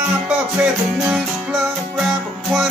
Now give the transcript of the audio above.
Bucks at the Moose Club Raffle.